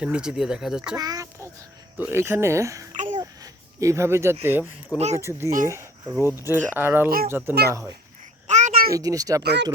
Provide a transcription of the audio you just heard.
নিচে দিয়ে দেখা যাচ্ছে। তো এখানে এইভাবে যাতে কোনো কিছু দিয়ে রৌদ্রের আড়াল যাতে না হয়, এই জিনিসটা আপনারা একটু।